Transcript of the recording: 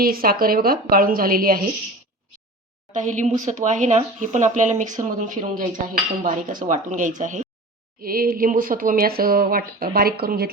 ही साखर आहे बघा, गाळून झालेली आहे. आता हे लिंबू सत्व आहे ना, हे पण आपल्याला मिक्सरमधून फिरवून घ्यायचं आहे, एकदम बारीक असं वाटून घ्यायचं आहे. हे लिंबू सत्व मी असं बारीक करून घेतलं.